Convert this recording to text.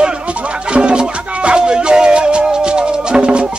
Bawe yo.